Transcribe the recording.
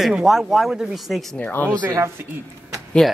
Why would there be snakes in there, honestly? What would they have to eat? Yeah.